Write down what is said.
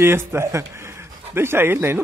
Besta. Deixa ele, né? Ele não